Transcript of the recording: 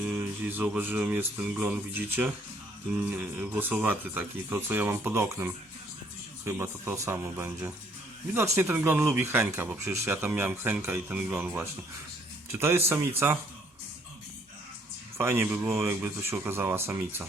Gdzieś zauważyłem, jest ten glon, widzicie? Ten włosowaty taki, to co ja mam pod oknem. Chyba to to samo będzie. Widocznie ten glon lubi Henka, bo przecież ja tam miałem Henka i ten glon właśnie. Czy to jest samica? Fajnie by było, jakby to się okazała samica.